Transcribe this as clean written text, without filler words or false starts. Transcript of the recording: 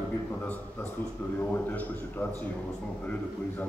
Bitno da ste uspeli u ovoj teškoj situaciji, odnosno u ovom periodu koji je iza